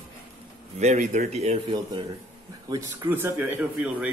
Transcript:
Very dirty air filter, which screws up your air fuel ratio.